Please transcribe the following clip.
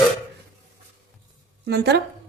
नंतर.